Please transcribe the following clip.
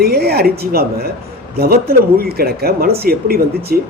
அறிஞ்சிக்காம தவத்துல மூழ்கி கிடக்க மனசு எப்படி வந்துச்சு?